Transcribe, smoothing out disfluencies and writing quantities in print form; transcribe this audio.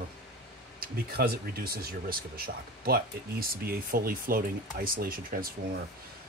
because it reduces your risk of a shock. But it needs to be a fully floating isolation transformer.